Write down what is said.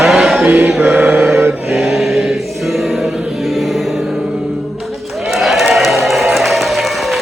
Happy birthday to you.